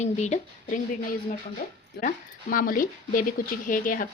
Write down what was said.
Ring ಬೀಡನ್ನ use ಮಾಡಿಕೊಂಡು ಇವರ ಮಾಮೂಲಿ ಬೇಬಿ ಕುಚ್ಚಿಗೆ ಹೇಗೆ.